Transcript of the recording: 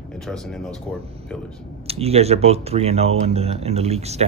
and trusting in those core pillars. You guys are both 3-0 in the league.